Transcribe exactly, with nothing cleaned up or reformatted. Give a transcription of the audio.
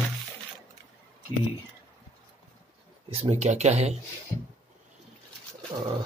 कि इसमें क्या क्या है। आ,